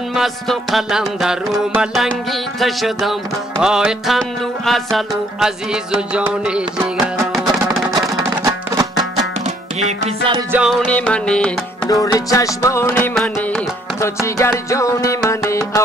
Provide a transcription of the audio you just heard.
مست و قلندر و ملنگی تشدم، آی قند و عسل و عزیز و جان جگرم. ای پسر جان منی، نور چشمان منی، تو جگر جان منی.